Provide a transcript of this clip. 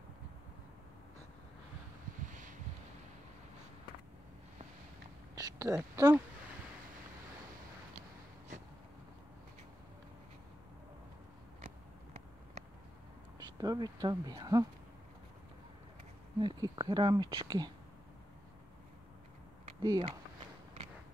Što je to? Što bi to bilo? Neki keramički dio.